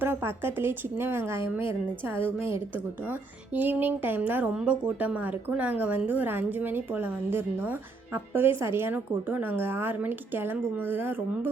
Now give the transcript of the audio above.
அப்புறம் பக்கத்துலேயே சின்ன வெங்காயமே இருந்துச்சு, அதுவுமே எடுத்துக்கிட்டோம். ஈவினிங் டைம் தான் ரொம்ப கூட்டமாக இருக்கும். நாங்கள் வந்து ஒரு 5 மணி போல் வந்திருந்தோம். அப்போவே சரியான கூட்டம். நாங்கள் 6 மணிக்கு கிளம்பும் போது தான் ரொம்ப.